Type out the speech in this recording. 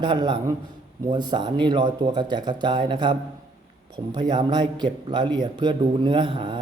ด้านหลังมวลสารนี่ลอยตัวกระแจกกระจายนะครับ ผมพยายามไล่เก็บรายละเอียดเพื่อดูเนื้อหา